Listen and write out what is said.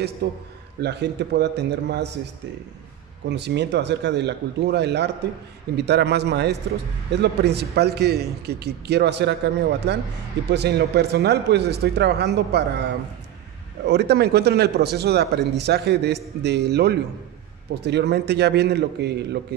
Esto, la gente pueda tener más conocimiento acerca de la cultura, el arte, invitar a más maestros. Es lo principal que quiero hacer acá en Miahuatlán. Y pues en lo personal, pues estoy trabajando para... Ahorita me encuentro en el proceso de aprendizaje del óleo. Posteriormente ya viene lo que